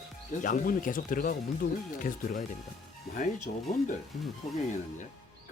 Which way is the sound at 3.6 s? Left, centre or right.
Centre.